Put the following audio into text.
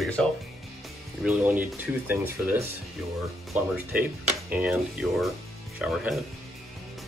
Yourself. You really only need two things for this: your plumber's tape and your shower head.